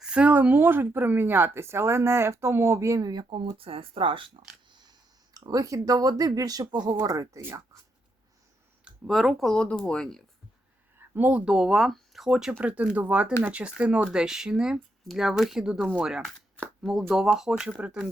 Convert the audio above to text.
Сили можуть примінятися, але не в тому об'ємі, в якому це страшно. Вихід до води, більше поговорити як. Беру колоду воїнів. Молдова хоче претендувати на частину Одещини для виходу до моря. Молдова хоче претендувати.